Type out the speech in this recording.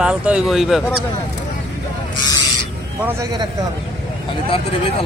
পালতে হইব এইভাবে। বড় জায়গায় রাখতে হবে। খালি তাড়াতাড়ি।